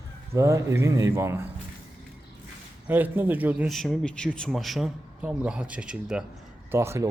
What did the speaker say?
Və evin eyvanı. Həyətinə də gördüyünüz kimi bir 2-3 maşın tam rahat şəkildə daxil.